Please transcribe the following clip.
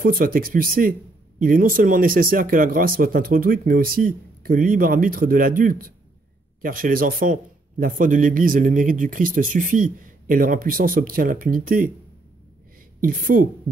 Faute soit expulsée, il est non seulement nécessaire que la grâce soit introduite, mais aussi que le libre arbitre de l'adulte. Car chez les enfants, la foi de l'Église et le mérite du Christ suffit, et leur impuissance obtient l'impunité. Il faut,